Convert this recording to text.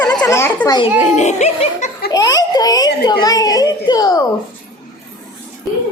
এক পায়ে। এই তো, এই তো মা, এই তো।